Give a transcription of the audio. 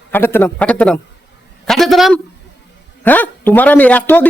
খাটেতে নাম, খাটেতে নাম, খাটেতে নাম। হ্যাঁ, তোমার আমি এত।